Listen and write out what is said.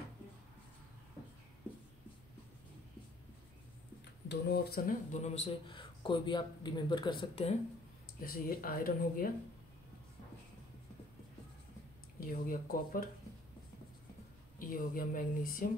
दोनों ऑप्शन है, दोनों में से कोई भी आप रिमेंबर कर सकते हैं। जैसे ये आयरन हो गया, ये हो गया कॉपर, ये हो गया मैग्नीशियम।